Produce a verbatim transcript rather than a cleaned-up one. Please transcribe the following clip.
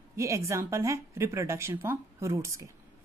ये एग्जाम्पल है reproduction from roots के।